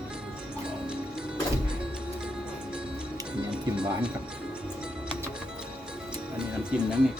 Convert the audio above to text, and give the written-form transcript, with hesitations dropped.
น้ำจิ้มหวานครับ อันนี้น้ำจิ้มนั่นนี่